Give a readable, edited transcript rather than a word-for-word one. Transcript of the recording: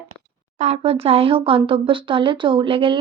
তারপর যাই হোক, গন্তব্যস্থলে চলে গেলাম।